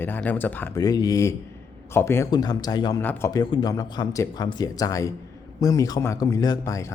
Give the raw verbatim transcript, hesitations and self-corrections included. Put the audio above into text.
ได้และมันจะผ่านไปด้วยดี ขอเพียงให้คุณทำใจยอมรับ ขอเพียงให้คุณยอมรับความเจ็บความเสียใจ เมื่อมีเข้ามาก็มีเลิกไปครับ